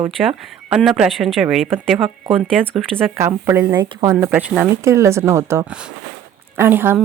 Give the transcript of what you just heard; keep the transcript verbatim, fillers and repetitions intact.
अन्नप्राशनच्या वेळी, पण तेव्हा कोणत्याच गोष्टीचं काम पडेल नाही किंवा अन्नप्राशन आम्ही केलेलंच नव्हतं. आणि हा.